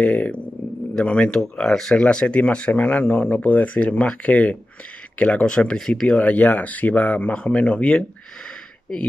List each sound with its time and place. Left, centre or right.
0.0 s speech: left
1.3 s speech: centre
6.0 s speech: left